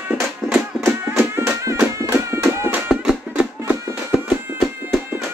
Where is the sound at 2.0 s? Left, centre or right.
Right.